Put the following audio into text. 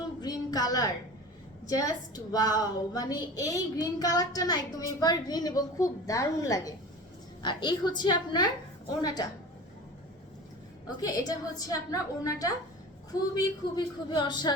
Green colour, just wow. মানে এই green কালারটা না একদম এভার গ্রিন এবং খুব দারুণ লাগে। আর এই হচ্ছে আপনার ওড়নাটা। ওকে, এটা হচ্ছে আপনার ওড়নাটা, খুবই খুবই খুবই অসাধারণ।